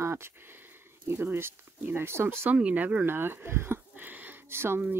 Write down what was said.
You can just, you know, some you never know. Some,